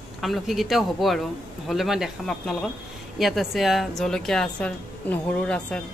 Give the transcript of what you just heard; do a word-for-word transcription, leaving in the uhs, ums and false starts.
আমলখিকেইটাও হ'ব আৰু হ'লে মই দেখাম আপোনালোকক। ইয়াত আছে জলকীয়া আচাৰ, নহৰুৰ আচাৰ।